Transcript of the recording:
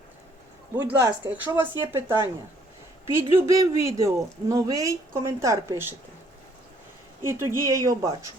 Будь ласка, якщо у вас є питання, під любим відео новий коментар пишете. І тоді я його бачу.